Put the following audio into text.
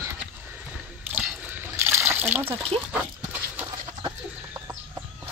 É mais aqui?